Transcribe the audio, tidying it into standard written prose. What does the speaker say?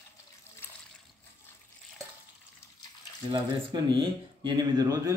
ఇలా వేసుకొని 8 రోజులు.